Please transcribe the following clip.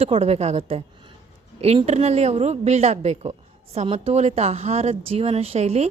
ಕೊಡಬೇಕಾಗತ್ತೆ. ಇಂಟರ್ನಲ್ಲಿ ಅವರು ಬಿಲ್ಡ್ ಆಗಬೇಕು. ಸಮತೋಲಿತ ಆಹಾರದ ಜೀವನ ಶೈಲಿ.